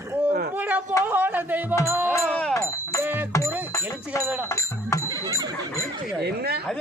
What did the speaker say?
கும்பிட போன தெய்வம் என் குரு எலுமிச்சிக்கா வேணும். என்ன? அது.